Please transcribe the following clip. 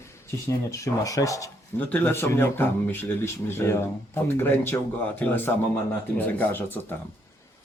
Ciśnienie trzyma 6. No tyle co miał tam, myśleliśmy, że podkręcił go, a tyle samo ma na tym zegarze co tam.